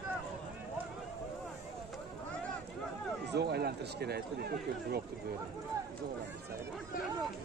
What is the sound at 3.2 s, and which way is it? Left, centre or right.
Speech, right.